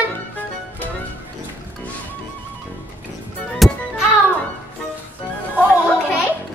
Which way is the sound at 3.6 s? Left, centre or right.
Centre.